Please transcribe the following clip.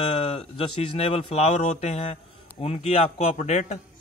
जो seasonable flower होते हैं उनकी आपको अपडेट।